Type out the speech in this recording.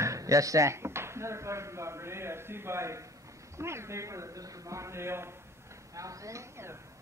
Yes, sir. Another question about Grenada. I see by paper that Mr. Mondale.